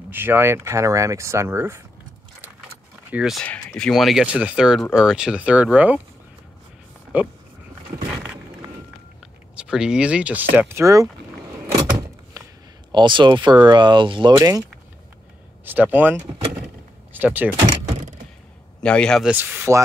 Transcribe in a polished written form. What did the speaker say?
Giant panoramic sunroof. Here's if you want to get to the third row. Oh, it's pretty easy. Just step through. Also for loading, step one, step two. Now you have this flat